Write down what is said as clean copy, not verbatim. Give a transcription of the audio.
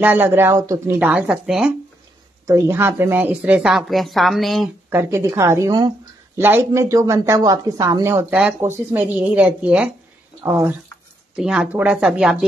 लग रहा हो तो उतनी डाल सकते हैं। तो यहाँ पे मैं इस तरह से आपके सामने करके दिखा रही हूँ। लाइफ में जो बनता है वो आपके सामने होता है, कोशिश मेरी यही रहती है। और तो यहाँ थोड़ा सा भी आप।